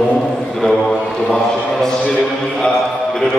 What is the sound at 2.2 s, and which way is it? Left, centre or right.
A man's voice, centre.